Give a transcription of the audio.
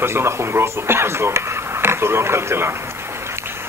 פרופסור נחום גרוס הוא פרופסור היסטוריון כלכלן.